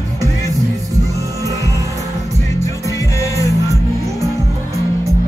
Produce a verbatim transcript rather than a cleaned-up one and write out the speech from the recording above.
This is true love. Nzijukire.